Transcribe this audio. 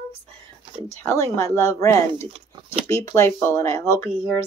I've been telling my love Ren to be playful, and I hope he hears.